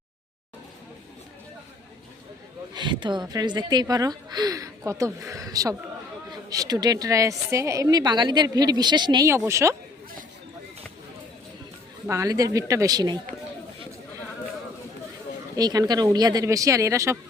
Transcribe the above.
তো ফ্রেন্ডস, দেখতেই পারো কত সব স্টুডেন্টরা এসছে। এমনি বাঙালিদের ভিড় বিশেষ নেই অবশ্য, বাঙালিদের ভিড়টা বেশি নেই, এইখানকার উড়িয়াদের বেশি। আর এরা সব।